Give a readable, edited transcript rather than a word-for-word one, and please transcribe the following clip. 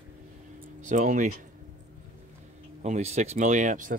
So only 6 milliamps.